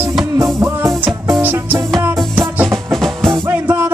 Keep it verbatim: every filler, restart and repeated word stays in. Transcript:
In the water, she to not touch. Waiting for the